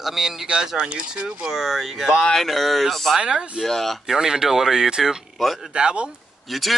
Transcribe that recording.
You guys are on YouTube or you guys Viners. No, Viners? Yeah. You don't even do a little YouTube? What? Dabble? YouTube?